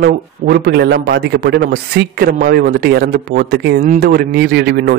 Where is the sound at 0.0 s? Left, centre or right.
Right.